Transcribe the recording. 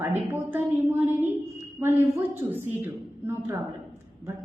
పడిపోతానేమో అని వాళ్ళు ఇవ్వచ్చు seat, no problem. But.